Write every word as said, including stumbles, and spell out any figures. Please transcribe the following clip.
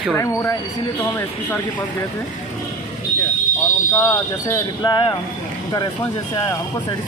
Crime हो रहा है, इसीलिए तो हम एसपी सर के पास गए थे, ठीक है। और उनका जैसे रिप्लाई आया, उनका रेस्पॉन्स जैसे आया, हमको।